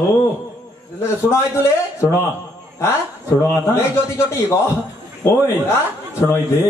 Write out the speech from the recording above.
ओ। सुनाई तू ले। सुना। हाँ? सुना ना। ले ज्योति चोटी को। ओए। हाँ? सुनाई दे।